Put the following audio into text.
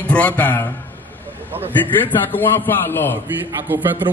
Brother, the great Akunwafa Alo bi Akufetru.